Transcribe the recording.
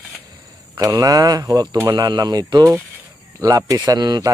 Karena waktu menanam itu lapisan